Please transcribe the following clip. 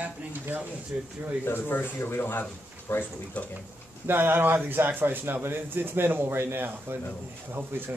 Happening. Yeah, it's really. So the first year, we don't have the price what we took in. No, I don't have the exact price now, but it's minimal right now. But Minimal. hopefully it's going.